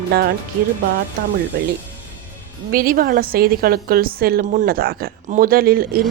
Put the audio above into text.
நான் கிருபா தமிழ்வெளி. விரிவான செய்திகளுக்குள் செல்லும் முன்னதாக முதலில்.